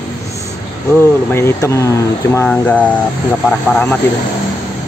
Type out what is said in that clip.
Oh, lumayan hitam, cuma nggak parah-parah amat gitu.